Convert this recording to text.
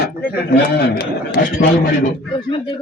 ಅಷ್ಟು ಕಾಲ್ ಮಾಡಿದ್ದು.